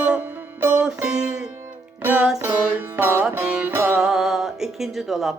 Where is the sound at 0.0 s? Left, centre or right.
Right.